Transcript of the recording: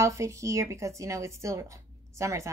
Outfit here because, you know, it's still summertime.